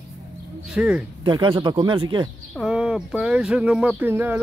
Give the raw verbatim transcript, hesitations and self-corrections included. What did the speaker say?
Sí. ¿Te alcanza para comer si quieres? Ah, para eso no más nada.